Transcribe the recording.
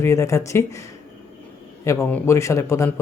ঘুরিয়ে দেখাচ্ছি এবং বরিশালের প্রধান।